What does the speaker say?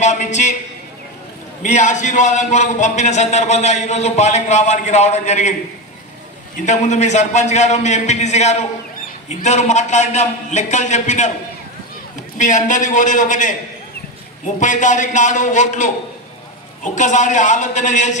ఇచ్చి మీ ఆశీర్వాదం కొరకు పంపిన సందర్భంగా ఈరోజు పాలెం గ్రామానికి రావడం జరిగింది. ఇంతకుముందు మీ సర్పంచ్ గారు, మీ ఎంపీటీసీ గారు ఇద్దరు మాట్లాడిన లెక్కలు చెప్పినారు. మీ అందరినీ కోరేది ఒకటే, 30 తారీఖు నాడు ఓట్లు ఒక్కసారి ఆలోచన చేసి.